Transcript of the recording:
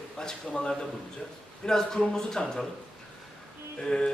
Açıklamalarda bulunacağız. Biraz kurumumuzu tanıtalım.